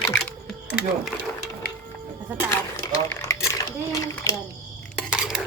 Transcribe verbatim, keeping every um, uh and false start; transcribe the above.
Yun. Nasa taas. Oh. Hindi, yan.